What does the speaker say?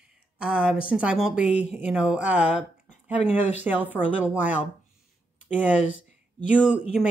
Since I won't be, you know, having another sale for a little while, is you may